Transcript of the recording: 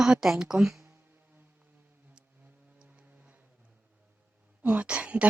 Багатенько. От,